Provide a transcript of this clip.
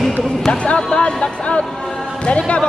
Box out, Dan. Box out. Dali ka.